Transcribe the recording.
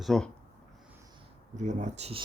그래서 우리가 마치.